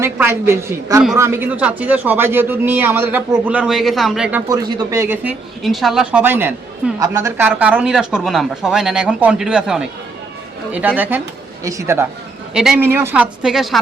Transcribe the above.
অনেক প্রাইস বেশি, তারপর আমি কিন্তু চাচ্ছি যে সবাই যেহেতু নিয়ে আমাদের একটা পপুলার হয়ে গেছে, আমরা একটা পরিচিত পেয়ে গেছি, ইনশাল্লাহ সবাই নেন। আপনাদের কারো নিরাশ করবো না আমরা, সবাই নেন। এখন কোয়ান্টিটি আছে অনেক। এটা দেখেন এই সীতাটা, এটাই মিনিমাম 7 থেকে